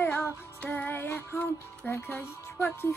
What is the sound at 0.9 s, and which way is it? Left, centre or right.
Music, left.